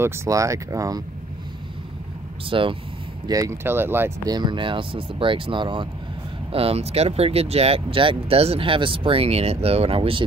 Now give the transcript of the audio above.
Looks like. So yeah, you can tell that light's dimmer now since the brake's not on. It's got a pretty good jack. Jack doesn't have a spring in it though, and I wish it